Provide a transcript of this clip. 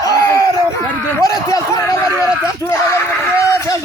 ওরে তেল।